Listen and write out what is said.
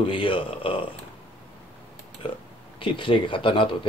T-track에 갖다 놔도.